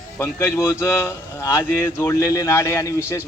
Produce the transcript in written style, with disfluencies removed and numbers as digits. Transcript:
पंकज भाऊचं आज हे जोडलेले नाड आहे आणि विशेष.